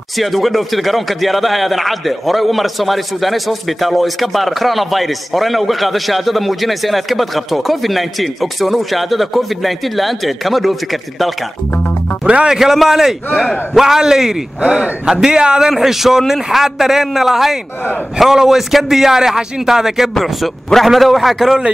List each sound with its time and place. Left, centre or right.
0.2 s speech: centre
12.3 s speech: right
12.5 s a man's voice: centre